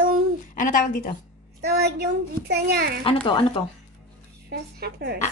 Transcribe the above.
Ano tawag dito? Tawag yung pizza niya. Ano to? Ano to? Grasshoppers.